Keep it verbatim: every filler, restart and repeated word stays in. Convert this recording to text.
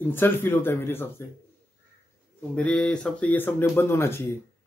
Insult feel होता है मेरे हिसाब से। तो मेरे हिसाब से ये सब ने बंद होना चाहिए।